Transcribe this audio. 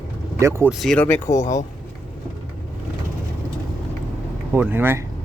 เดี๋ยวขูดสีรถแมคโครเขา หุ่นเห็นไหม